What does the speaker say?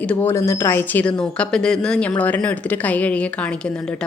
ഇതുപോലൊന്ന് ട്രൈ ചെയ്ത് നോക്കുക. അപ്പോൾ ഇത് നമ്മൾ ഒരെണ്ണം എടുത്തിട്ട് കൈ കഴുകി കാണിക്കുന്നുണ്ട് കേട്ടോ.